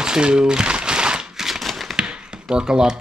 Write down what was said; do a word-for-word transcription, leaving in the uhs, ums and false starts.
To work a lot.